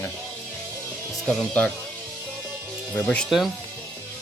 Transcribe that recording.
Скажімо так, вибачте.